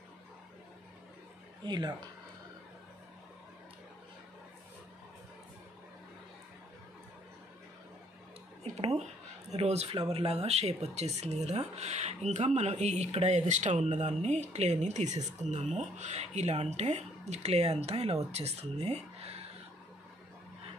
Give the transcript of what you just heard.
ఇలా ఇప్పుడు rose flower లాగా షేప్ వచ్చేసింది కదా. ఇంకా మనం ఇక్కడ ఎగస్ట్రా ఉన్నదాన్ని క్లేని తీసేసుకుందాము. ఇలా అంటే ఈ క్లే అంతా ఇలా వచ్చేస్తుంది.